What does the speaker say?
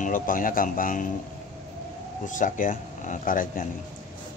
Lubangnya gampang rusak ya karetnya nih.